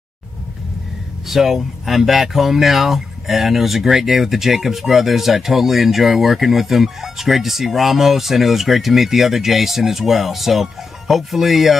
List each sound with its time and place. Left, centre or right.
1.2 s speech: centre